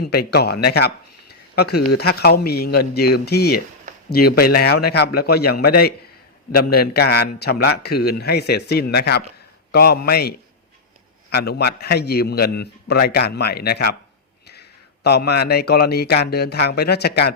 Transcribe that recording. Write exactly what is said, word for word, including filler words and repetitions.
ไปก่อนนะครับ ก็คือถ้าเขามีเงินยืมที่ยืมไปแล้วนะครับ แล้วก็ยังไม่ได้ ดำเนินการชำระคืนให้เสร็จสิ้นนะครับ ก็ไม่ อนุมัติให้ยืมเงินรายการใหม่นะครับ ต่อมาในกรณีการเดินทางไปราชการ